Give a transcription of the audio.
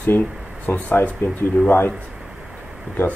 Some side spin to the right, because